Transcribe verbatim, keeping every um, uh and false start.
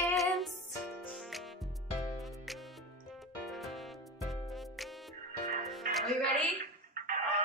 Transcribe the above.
Are we ready?